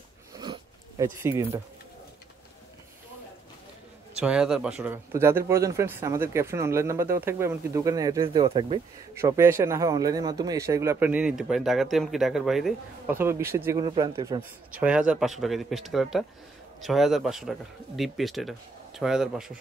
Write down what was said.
এই সি গ্রিনটা 6500 টাকা। তো যাদের প্রয়োজন ফ্রেন্ডস, আমাদের caption online number দেওয়া থাকবে, এমনকি দোকানের অ্যাড্রেস দেওয়া থাকবে। শপে এসে না হয় অনলাইনের মাধ্যমে এই শাড়িগুলো আপনারা নিয়ে নিতে পারেন, ঢাকাতে এমনকি ঢাকার বাইরে অথবা বিশ্বের যে কোনো প্রান্তে ফ্রেন্ডস। 6500 টাকা এই পেস্ট কালারটা 6500 টাকা, ডিপ পেস্ট এটা 6500।